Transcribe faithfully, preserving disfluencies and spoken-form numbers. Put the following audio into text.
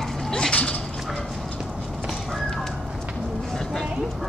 Okay.